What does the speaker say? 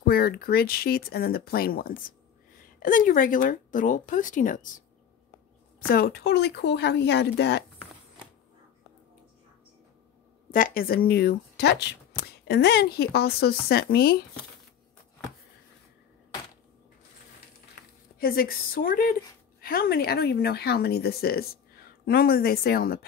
Squared grid sheets and then the plain ones. And then your regular little Post-it notes. So totally cool how he added that. That is a new touch. And then he also sent me his assorted, how many, I don't even know how many this is. Normally they say on the